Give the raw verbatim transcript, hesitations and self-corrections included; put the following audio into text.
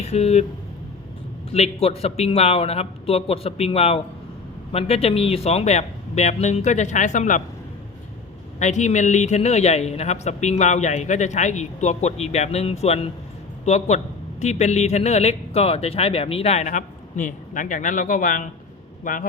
คือ เหล็กกดสปริงวาลนะครับ ตัวกดสปริงวาล มันก็จะมีอยู่สองแบบแบบหนึ่งก็จะใช้สำหรับ ไอที่เป็นรีเทนเนอร์ใหญ่นะครับสปริงวาลใหญ่ก็จะใช้อีกตัวกดอีกแบบหนึ่งส่วนตัวกดที่เป็นรีเทนเนอร์เล็กก็จะใช้แบบนี้ได้นะครับ นี่หลังจากนั้นเราก็วาง วางเข้า